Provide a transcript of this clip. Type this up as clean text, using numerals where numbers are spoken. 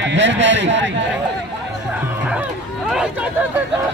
Zardari.